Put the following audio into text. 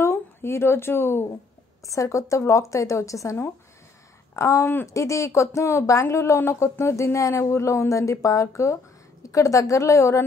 ఈరోజు సరికొత్త వ్లాగ్తో అయితే వచ్చేసాను. ఇది కొత్తనూరు, బెంగళూరులో ఉన్న కొత్తనూరు దిన్నె అనే ఊర్లో ఉందండి పార్క్. ఇక్కడ దగ్గరలో ఎవరైనా